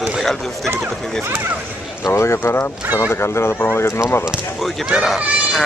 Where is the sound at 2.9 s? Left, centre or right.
Left.